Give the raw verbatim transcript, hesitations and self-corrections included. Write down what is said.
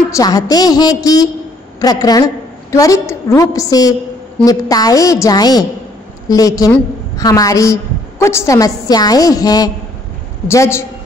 चाहते हैं कि प्रकरण त्वरित रूप से निपटाए जाएं, लेकिन हमारी कुछ समस्याएं हैं। जज।